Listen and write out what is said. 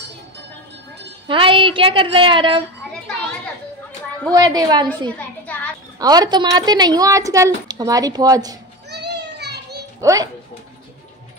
हाँ ये क्या कर रहे हैं यार अब? वो है देवांशी। और तुम आते नहीं हो आजकल हमारी फौज। ओए।